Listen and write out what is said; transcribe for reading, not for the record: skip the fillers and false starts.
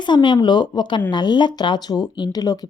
సమయంలో ఒక నల్ల త్రాచు ఇంటిలోకి.